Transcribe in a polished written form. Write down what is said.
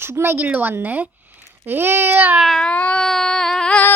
죽음의 길로 왔네. 으아!